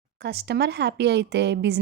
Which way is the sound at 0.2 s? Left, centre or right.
Right.